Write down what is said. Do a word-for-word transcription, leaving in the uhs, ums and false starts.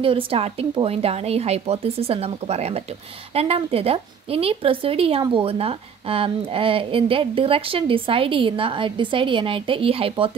ഒരു സ്റ്റാർട്ടിംഗ് പോയിന്റാണ് ഈ ഹൈപ്പോത്തിസിസ് എന്ന് നമുക്ക് പറയാൻ പറ്റും. രണ്ടാമത്തേത്, ഇനി പ്രൊസീഡ് ചെയ്യാൻ പോകുന്ന എന്റെ ഡിറക്ഷൻ ഡിസൈഡ് ചെയ്യുന്ന ഡിസൈഡ് ചെയ്യാനായിട്ട് ഈ ഹൈപ്പോത്തി.